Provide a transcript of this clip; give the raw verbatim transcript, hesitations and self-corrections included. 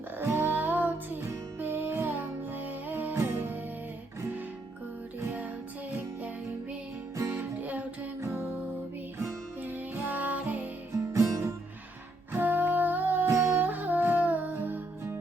ဘလောက်ထိပေးရမလဲကိုတယောက်တည်းပြန်ပြီးတယောက်တည်းငိုပြီးပြန်ရတယ်။ Oh.